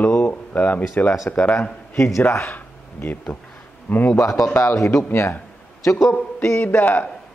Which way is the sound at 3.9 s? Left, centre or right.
Left.